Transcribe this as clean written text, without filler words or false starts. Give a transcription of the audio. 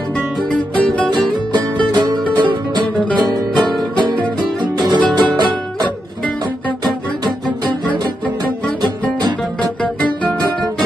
(no speech)